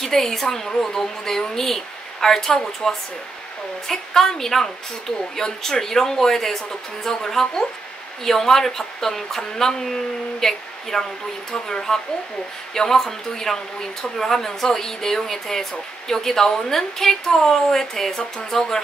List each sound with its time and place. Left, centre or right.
0.0 s speech: centre